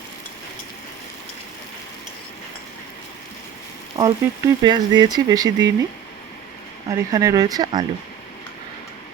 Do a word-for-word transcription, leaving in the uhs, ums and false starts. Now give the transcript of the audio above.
অল্প একটুই পেঁয়াজ দিয়েছি, বেশি দিইনি। আর এখানে রয়েছে আলু।